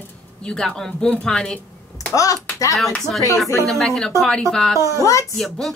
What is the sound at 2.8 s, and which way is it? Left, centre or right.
Speech, centre.